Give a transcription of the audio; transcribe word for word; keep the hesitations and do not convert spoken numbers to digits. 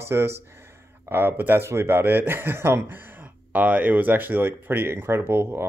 Uh, but that's really about it. um, uh, it was actually like pretty incredible.